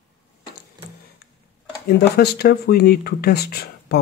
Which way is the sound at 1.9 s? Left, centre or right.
Left.